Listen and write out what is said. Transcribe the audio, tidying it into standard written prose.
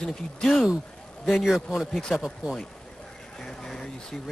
And if you do, then your opponent picks up a point. And there you see.